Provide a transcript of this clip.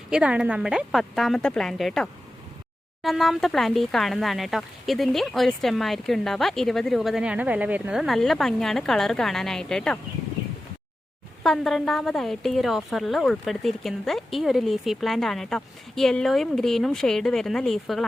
ഇതാണ് നമ്മുടെ 10-ാമത്തെ പ്ലാന്റ് കേട്ടോ. ഒന്നാമത്തെ പ്ലാന്റ് ഈ കാണുന്നതാണ് കേട്ടോ. ഇതിന്റെയും ഒരു സ്റ്റെമ്മായിരിക്കും ഉണ്ടാവുക. 20 രൂപ തന്നെയാണ് വില വരുന്നത്. നല്ല ഭംഗിയാണ് കളർ കാണാനായിട്ട് കേട്ടോ. 12-ാമതായിട്ട് ഈ ഒരു ഓഫറിൽ ഉൾപ്പെടുത്തിയിരിക്കുന്നത് ഈ ഒരു ലീഫി പ്ലാന്റ് ആണ് കേട്ടോ. യെല്ലോയും ഗ്രീനും ഷെയ്ഡ് വരുന്ന ലീഫുകളാണ്.